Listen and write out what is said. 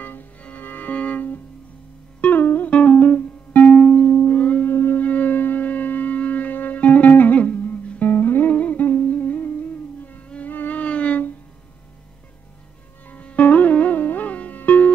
(no speech)